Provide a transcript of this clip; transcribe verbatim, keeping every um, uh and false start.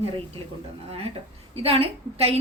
റേറ്റിൽ കൊണ്ടുവന്നതാണ് കേട്ടോ. ഇതാണ് കൈ.